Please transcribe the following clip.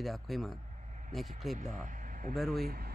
Ako ima neki klip da uberu i.